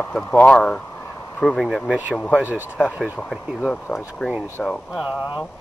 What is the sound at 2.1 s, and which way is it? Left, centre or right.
Speech, centre.